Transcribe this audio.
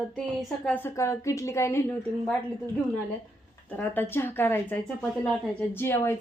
ते सकाळ सकाळ किटली काय नेली होती, मग बाटलीतच घेऊन आल्यात. तर आता चहा करायचा आहे, चपात्या लाटायच्या, जेवायचं.